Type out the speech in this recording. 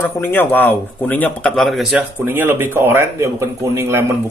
Warna kuningnya, wow, kuningnya pekat banget guys ya. Kuningnya lebih ke oranye, dia bukan kuning lemon.